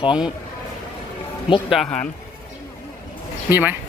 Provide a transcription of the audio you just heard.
ของ มุกดาหาร มีไหม?